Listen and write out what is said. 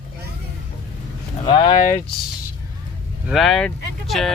Right, right.